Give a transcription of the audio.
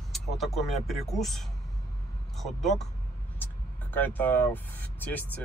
Вот такой у меня перекус. Хот-дог. Какая-то в тесте.